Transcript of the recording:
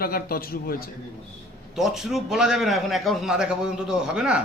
টাকার তছরূপ হয়েছে? তছরূপ বলা যাবে না, এখন অ্যাকাউন্ট না দেখা পর্যন্ত তো হবে না।